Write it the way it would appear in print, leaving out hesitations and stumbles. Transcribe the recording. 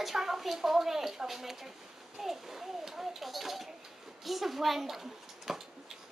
Tunnel people. Hey, troublemaker. Hey, hey, hi, troublemaker. He's a friend.